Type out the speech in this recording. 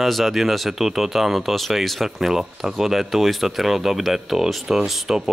Nazad i onda se tu totalno to sve isfrknilo. Tako da je tu isto trebalo dobiti da je to 100%